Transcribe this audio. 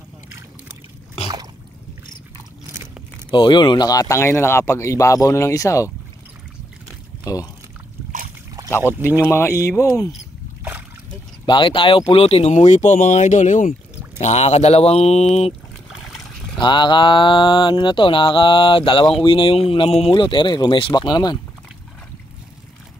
Oh, yun, oh, nakatangay na, nakapag-ibabaw na ng isa, oh. Oh. Takot din yung mga ibon. Bakit ayaw pulutin? Umuwi po mga idol, ayun. Nakakadalawang uwi na yung namumulot. Ere, rumesbak na naman.